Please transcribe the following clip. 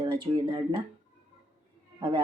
લેવા જોઈએ દાળના. હવે.